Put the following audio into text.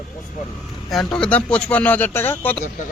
এনটর্কের দাম 55,000 টাকা। কত?